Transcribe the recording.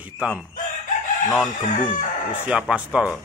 Hitam, non gembung, usia pastol.